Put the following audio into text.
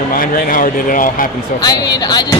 Your mind right now, or did it all happen so fast? I mean, I just